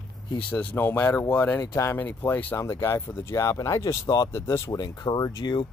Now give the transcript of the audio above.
He says, no matter what, anytime, any place, I'm the guy for the job. And I just thought that this would encourage you.